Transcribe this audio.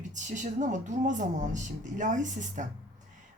Bitiş yaşadın ama durma zamanı şimdi. İlahi sistem.